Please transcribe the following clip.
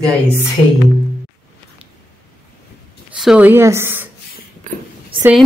Guy is saying. So yes, saying.